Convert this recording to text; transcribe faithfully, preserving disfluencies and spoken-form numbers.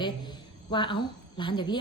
ว่าเอ้าหลานอยากเรียน